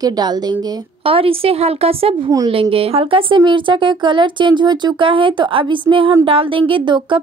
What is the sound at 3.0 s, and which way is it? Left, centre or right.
A woman's voice, right.